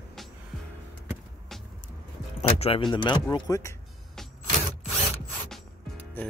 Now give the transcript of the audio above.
By driving the mount real quick. And